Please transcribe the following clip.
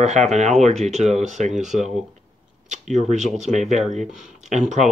Have an allergy to those things, though, your results may vary and probably.